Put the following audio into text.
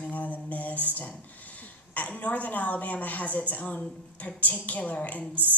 Out of the mist, and Northern Alabama has its own particular and